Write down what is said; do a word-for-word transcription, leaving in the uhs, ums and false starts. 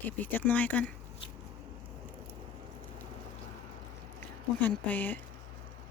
ก็บอีกจักหน้อยก่อน ว่าหันไป